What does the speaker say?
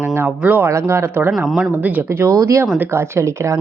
அவ்வளோ அலங்காரத்தோட அம்மன் வந்து ஜெகஜோதியாக வந்து காட்சி அளிக்கிறாங்க.